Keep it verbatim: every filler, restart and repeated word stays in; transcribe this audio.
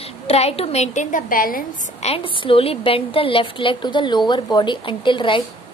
Try to maintain the balance and slowly bend the left leg to the lower body until right.